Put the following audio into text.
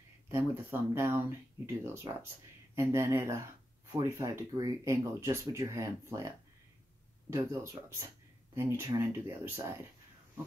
Then with the thumb down, you do those reps. And then at a 45-degree angle, just with your hand flat, do those reps. Then you turn and do the other side.